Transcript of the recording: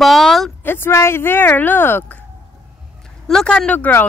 Ball, it's right there. Look. Look on the ground.